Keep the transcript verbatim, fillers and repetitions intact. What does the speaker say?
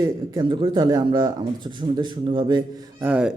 কেন্দ্র করি, তাহলে আমরা আমাদের ছোটো সময়দের সুন্দরভাবে।